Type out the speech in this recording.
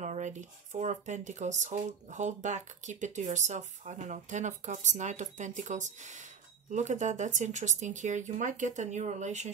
Already. Four of Pentacles, hold back, keep it to yourself. I don't know. Ten of Cups, Knight of Pentacles. Look at that, that's interesting here. You might get a new relationship.